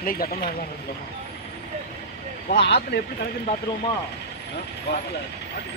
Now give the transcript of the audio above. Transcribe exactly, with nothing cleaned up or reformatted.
இன்னைக்கு சட்டம் வா, ஆத்துல எப்படி கணக்குன்னு பாத்துருவோமா? ஆத்துல.